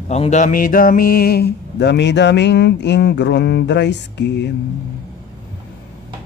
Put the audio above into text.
Ang dami-dami, dami-daming ingrown dry skin.